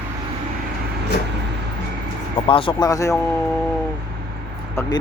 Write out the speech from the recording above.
Papasok na kasi yung tag.